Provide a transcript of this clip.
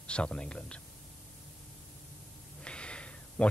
Southern England.